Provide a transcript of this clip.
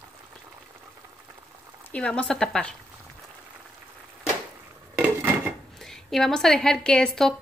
Y vamos a tapar. Y vamos a dejar que esto